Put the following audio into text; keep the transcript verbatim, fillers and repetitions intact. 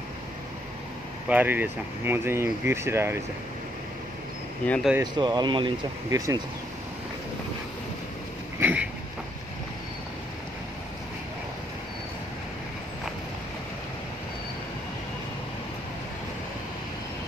पारी रहेछ, म चाहिँ बिर्सिरहेको रहेछ। यहाँ त यस्तो अल्मलिन्छ, बिर्सिन्छ।